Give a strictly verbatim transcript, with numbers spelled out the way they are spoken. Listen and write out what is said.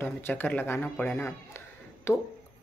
हमें चक्कर लगाना पड़े ना तो।